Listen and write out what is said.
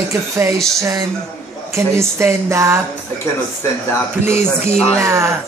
Make a fashion. Can you stand up? I cannot stand up. Please, Gila.